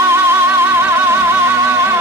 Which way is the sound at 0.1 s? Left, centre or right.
Right.